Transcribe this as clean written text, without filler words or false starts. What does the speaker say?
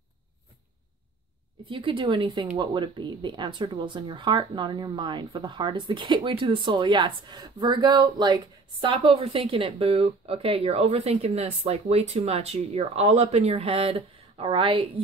If you could do anything, what would it be? The answer dwells in your heart, not in your mind, for the heart is the gateway to the soul. Yes, Virgo, like, stop overthinking it, boo. Okay, you're overthinking this, like, way too much. You're all up in your head, all right?